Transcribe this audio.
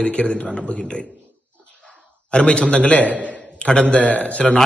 இருக்கிறது என்று நான் நம்புகின்றேன். அருமை சொந்தங்களே, கடந்த சில